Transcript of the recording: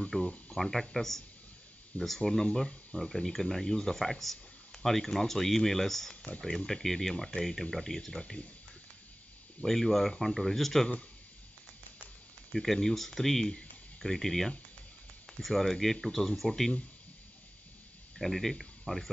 To contact us this phone number. You can use the fax, or you can also email us at mtechadm@iitm.ac.in. While you are on to register, you can use three criteria. If you are a GATE 2014 candidate, or if you